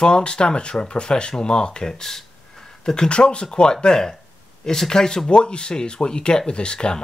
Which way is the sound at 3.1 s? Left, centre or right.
Left.